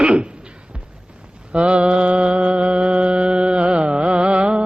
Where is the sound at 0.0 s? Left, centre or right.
Right.